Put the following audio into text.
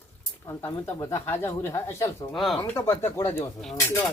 અને તમે તો બધા હાજા હુરે અસલ છો. હા. અમે તો બધા ઘોડા જેવા છો. લો.